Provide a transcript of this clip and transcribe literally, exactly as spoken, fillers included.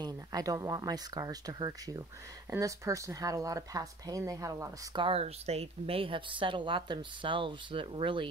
I don't want my scars to hurt you. And this person had a lot of past pain. They had a lot of scars. They may have said a lot themselves that really